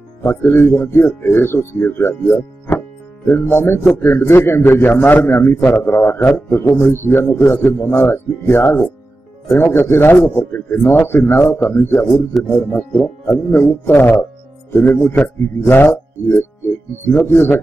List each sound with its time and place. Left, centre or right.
0.2 s a man's voice: left
13.3 s a man's voice: left